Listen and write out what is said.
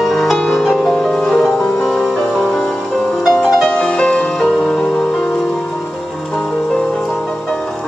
(no speech)